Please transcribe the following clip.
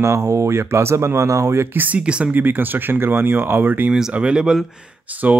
हो या प्लाजा बनवाना हो या किसी किस्म की भी कंस्ट्रक्शन करवानी हो, our team is available. So.